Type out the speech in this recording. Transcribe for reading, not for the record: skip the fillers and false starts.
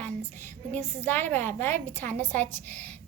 Geldiniz. Bugün sizlerle beraber bir tane saç